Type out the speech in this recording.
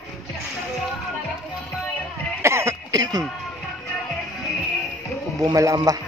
Ubo malamba.